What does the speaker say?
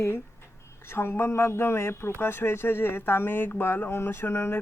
সংবাদমাধ্যমে প্রকাশ হয়েছে যে তামিম ইকবাল অনুশীলনে।